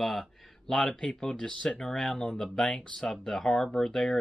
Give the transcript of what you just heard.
A lot of people just sitting around on the banks of the harbor there.